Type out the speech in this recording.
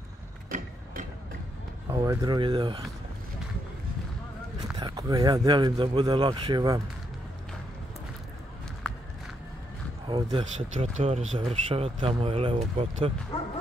Ovo je drugi deo. Tako ga ja delim da bude lakše vam. Ovde se trotoar završava, tamo je levo gotov.